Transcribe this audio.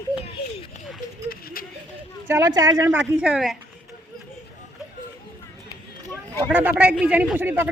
ચાલો, ચાર જણ બાકી છે હવે. પકડો, પકડો, એકબીજાની પૂંછડી પકડો.